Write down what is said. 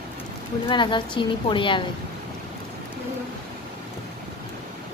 ভুলবে না, সব চিনি পড়ে যাবে।